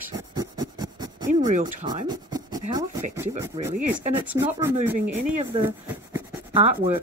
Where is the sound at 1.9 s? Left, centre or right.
Centre.